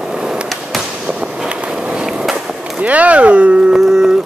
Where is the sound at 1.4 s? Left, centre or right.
Centre.